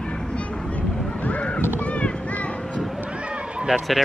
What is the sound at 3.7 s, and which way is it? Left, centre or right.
Speech, centre.